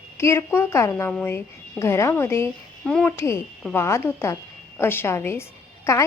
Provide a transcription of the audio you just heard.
किरकोळ कारणामुळे घरामध्ये मोठे वाद होतात. अशा वेळेस काय?